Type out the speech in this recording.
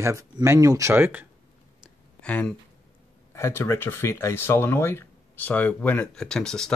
We have manual choke and had to retrofit a solenoid, so when it attempts to start,